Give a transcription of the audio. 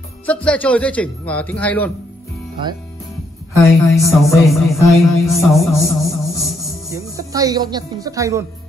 Rất dễ chơi, dễ chỉnh và tiếng hay luôn. Đấy. 2 6 B 2 6. Tiếng rất hay các bác nhé, tiếng rất hay luôn.